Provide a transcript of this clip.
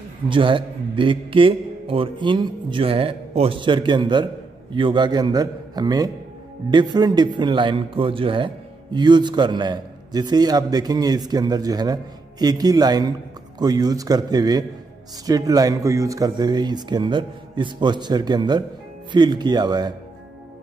जो है देख के और इन जो है पोस्चर के अंदर, योगा के अंदर हमें different different line को जो है यूज करना है। जैसे ही आप देखेंगे इसके अंदर जो है ना एक ही लाइन को यूज करते हुए, स्ट्रेट लाइन को यूज करते हुए इसके अंदर, इस पोस्चर के अंदर फील किया हुआ है।